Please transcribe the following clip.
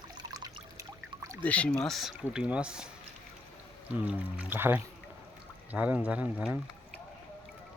দেশি মাছ, পুঁটি মাছ। ঝাড়েন ঝাড়েন ঝাড়েন ঝাড়েন।